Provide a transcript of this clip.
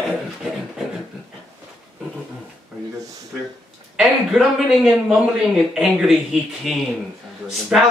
Are you good? You clear? And grumbling and mumbling and angry he came.